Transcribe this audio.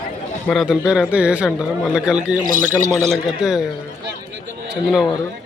మరి అతని పేరు అయితే ఏసంట. మల్దకల్ మండలంకి అయితే చెందినవారు.